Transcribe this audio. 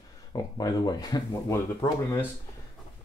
Oh, by the way, what the problem is?